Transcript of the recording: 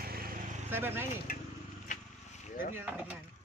ใส่แบบไหนนี่ แบบนี้นะ แบบไหน